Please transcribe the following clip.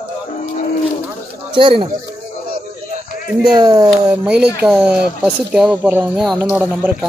சரிண்ணா. இந்த மயிலை பசு தேவைப்படுறவங்க அண்ணனோட நம்பரை.